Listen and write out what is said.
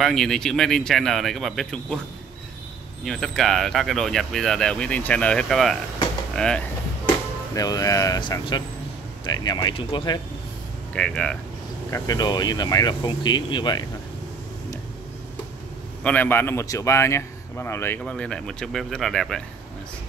Bác nhìn thấy chữ Made in China này các bạn, bếp Trung Quốc. Nhưng mà tất cả các cái đồ Nhật bây giờ đều Made in China hết các bạn. Đấy. Đều là sản xuất tại nhà máy Trung Quốc hết. Kể cả các cái đồ như là máy lọc không khí cũng như vậy thôi. Con này em bán là 1,3 triệu nhé. Các bác nào lấy các bác liên hệ, một chiếc bếp rất là đẹp đấy.